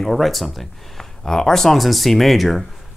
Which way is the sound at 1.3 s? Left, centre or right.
Centre.